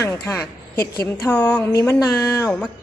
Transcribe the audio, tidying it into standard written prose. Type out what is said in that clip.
ค่ะ เห็ดเข็มทอง มีมะนาวมะ